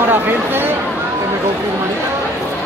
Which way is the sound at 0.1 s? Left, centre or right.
Right.